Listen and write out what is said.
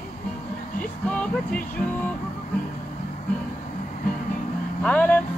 Jusqu'au petit jour. À.